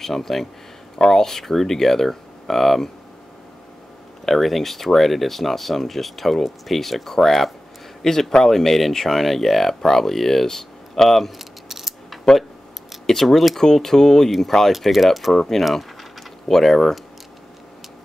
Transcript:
Something, are all screwed together. Everything's threaded. It's not some just total piece of crap. Is it probably made in China? Yeah, it probably is. But it's a really cool tool. You can probably pick it up for, you know, whatever.